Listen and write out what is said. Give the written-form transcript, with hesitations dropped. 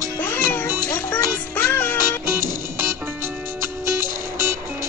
Red Phone is back.